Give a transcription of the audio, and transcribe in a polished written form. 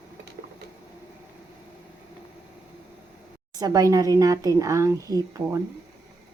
Sabay na rin natin ang hipon.